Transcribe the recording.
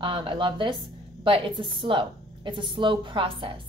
I love this, but it's a slow process.